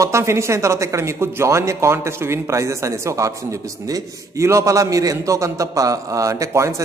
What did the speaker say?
మొత్తం ఫినిష్ అయిన తర్వాత ఇక్కడ మీకు join a contest win prizes అనేసి ఒక ఆప్షన్ చూపిస్తుంది. ఈ లోపల మీరు ఎంతో కొంత అంటే కాయిన్స్.